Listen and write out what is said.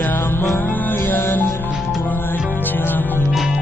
Kedamaian wajahmu.